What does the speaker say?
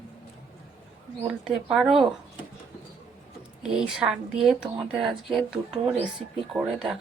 বলতে পারো? এই শাক দিয়ে তোমাদের আজকে দুটো রেসিপি করে দেখা।